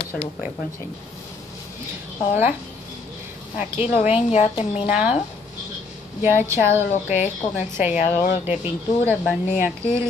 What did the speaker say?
Se los voy a enseñar. Hola, aquí lo ven ya terminado. Ya he echado lo que es con el sellador de pintura, el barniz acrílico.